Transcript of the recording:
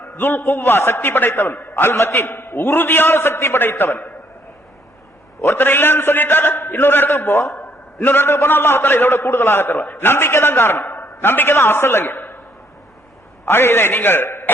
துல் குவ்வா சக்தி படைத்தவன், அல் மத்தீன் உறுதியான சக்தி படைத்தவன். ஒருத்தர் இல்லைன்னு சொல்லிட்டாரு, இன்னொரு இடத்துக்கு போ, இன்னொரு இடத்துக்கு போனா அல்லாஹ் தஆலா இதை விட கூடுதலாக தருவான். நம்பிக்கை தான் காரணம், நம்பிக்கை தான் அசல். ஆக இதை நீங்கள்